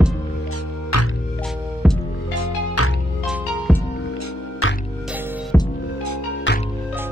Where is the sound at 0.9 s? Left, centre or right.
Left.